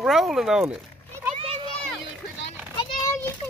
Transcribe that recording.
Rolling on it. Hey, Danielle. Hey, Danielle, you can.